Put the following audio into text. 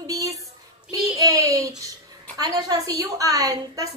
Beast PH. Ano siya, si Yuan. Tas